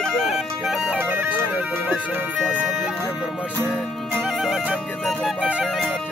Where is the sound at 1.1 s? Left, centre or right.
Right.